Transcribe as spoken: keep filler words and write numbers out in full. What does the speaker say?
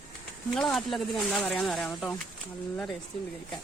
നിങ്ങളെ നാട്ടിലൊക്കെ ഇതിന് എന്താ പറയാന്ന് അറിയാം കേട്ടോ. നല്ല ടേസ്റ്റ് ഉണ്ട് കഴിക്കാൻ.